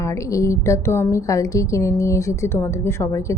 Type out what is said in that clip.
আর এইটা তো আমি কালকেই কিনে নিয়ে এসেছি, তোমাদেরকে সবাইকে।